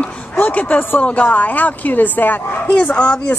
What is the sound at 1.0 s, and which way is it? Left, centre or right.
Speech, left.